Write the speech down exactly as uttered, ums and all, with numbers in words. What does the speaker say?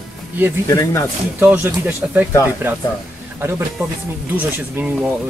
I, Pielęgnacja. I to, że widać efekty Tak, tej pracy. tak. A Robert, powiedz mi, dużo się zmieniło.